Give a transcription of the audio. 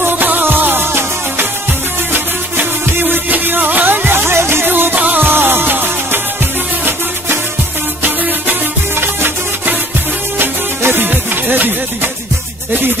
والدنيا لحالي دوما. ادي ادي ادي.